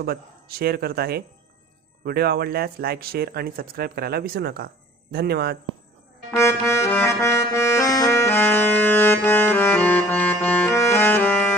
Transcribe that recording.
सोबत शेअर करत आहे. व्हिडिओ आवडल्यास लाईक, शेअर आणि सबस्क्राईब करायला विसरू नका. धन्यवाद.